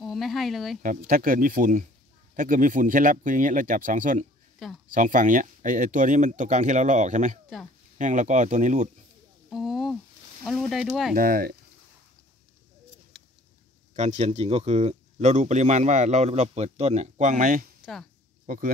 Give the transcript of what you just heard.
โอ้ไม่ให้เลย ครับ ถ้าเกิดมีฝุ่นเคล็ดลับคืออย่างเงี้ยเราจับสองส้น จ้ะ สองฝั่งเงี้ยไอตัวนี้มันตัวกลางที่เราลอกออกใช่ไหม จ้ะ แห้งเราก็เอาตัวนี้รูด โอ้เอารูดได้ด้วย ได้ การเฉียนกิ่งก็คือ เราดูปริมาณว่าเราเปิดต้นเนี่ยกว้างไหม จ้ะ ก็คือ